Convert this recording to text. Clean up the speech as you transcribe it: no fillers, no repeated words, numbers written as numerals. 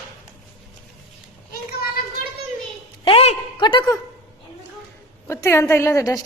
ఇంకా వాళ్ళకి కొడుతుంది. ఏ కొట్టకు, కొత్తగా అంత ఇల్లు డస్ట్.